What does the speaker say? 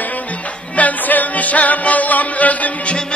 Ben sevmişəm Allah'ım özüm kimi.